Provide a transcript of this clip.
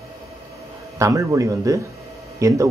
தமிழ் மொழி வந்து எந்த